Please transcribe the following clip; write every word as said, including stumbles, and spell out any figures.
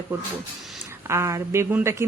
করব। আর বেগুনটা কিন্তু।